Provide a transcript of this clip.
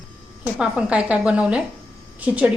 हे पहा आपण काय काय बनवलंय. खिचडी.